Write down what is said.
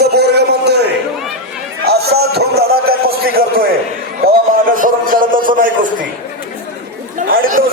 पोरग म्हणतोय, असा धूमधडाका कुस्ती करतोय तेव्हा मागं सरून करतच नाही कुस्ती आणि तो.